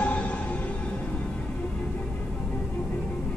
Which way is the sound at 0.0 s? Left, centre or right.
Left.